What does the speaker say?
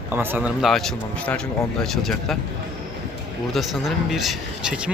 Ama sanırım daha açılmamışlar çünkü 10'da açılacaklar. Burada sanırım bir çekim.